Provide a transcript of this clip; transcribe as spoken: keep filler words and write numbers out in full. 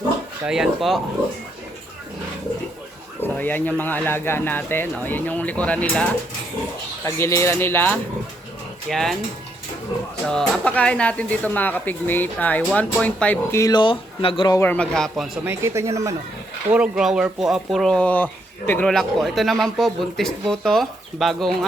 So ayan po. So ayan yung mga alaga natin. O, yan yung likuran nila. Tagiliran nila. Yan. So, ang pagkain natin dito mga kapigmate ay one point five kilo na grower maghapon. So makikita nyo naman, oh, puro grower po, oh, puro pigrolac po. Ito naman po, buntis po to. Bagong